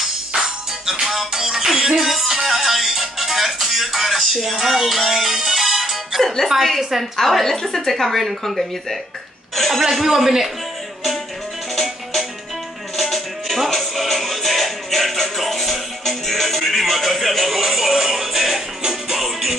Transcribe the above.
Let's 5%. Let's listen to Cameroon and Congo music. I'll be like, give me 1 minute. What?